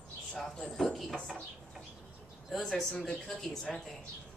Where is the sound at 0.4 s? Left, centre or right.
Centre.